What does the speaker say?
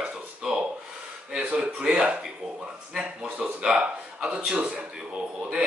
一つと、それプレアっていう方法なんですね。もう一つが、あと抽選という方法で。